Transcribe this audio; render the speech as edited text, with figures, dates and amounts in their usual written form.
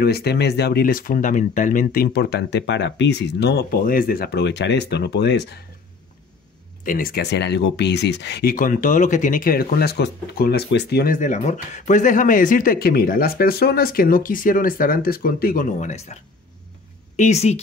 Este mes de abril es fundamentalmente importante para Piscis. No podés desaprovechar esto, no podés. Tenés que hacer algo, Piscis. Y con todo lo que tiene que ver con las cuestiones del amor, pues déjame decirte que mira, las personas que no quisieron estar antes contigo no van a estar. Y si